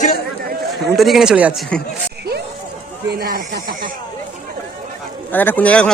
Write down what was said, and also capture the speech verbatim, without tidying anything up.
উল্টো দিকে নিয়ে চলে যাচ্ছে। আর একটা কোন জায়গায়?